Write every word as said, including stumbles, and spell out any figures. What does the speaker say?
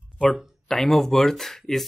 और time of birth is.